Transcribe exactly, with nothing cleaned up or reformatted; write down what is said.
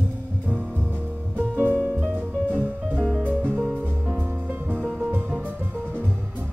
(no speech)